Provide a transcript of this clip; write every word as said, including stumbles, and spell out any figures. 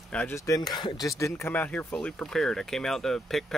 I just didn't just didn't come out here fully prepared. I came out to pick